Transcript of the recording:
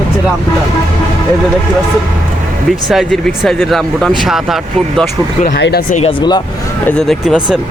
হচ্ছে রামবুটান, এই যে দেখতে পাচ্ছেন বিগ সাইজের rambutan, 7-8 foot 10 foot করে হাইট আছে এই গাছগুলা। এই যে দেখতে পাচ্ছেন।